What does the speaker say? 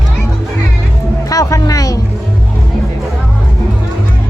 เข้าข้างใน